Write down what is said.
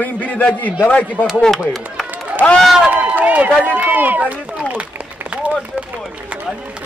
Мы им передадим. Давайте похлопаем. А, они тут, они тут, они тут. Боже мой, они тут.